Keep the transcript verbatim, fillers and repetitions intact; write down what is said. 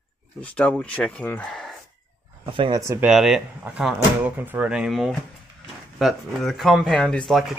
Just double checking. I think that's about it. I can't really looking for it anymore. But the compound is like a